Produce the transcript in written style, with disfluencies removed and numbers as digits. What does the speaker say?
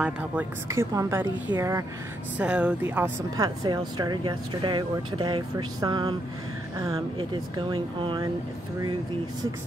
MyPublix coupon buddy here. So the awesome pet sale started yesterday or today for some. It is going on through the